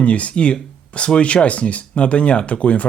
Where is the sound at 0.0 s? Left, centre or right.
Left.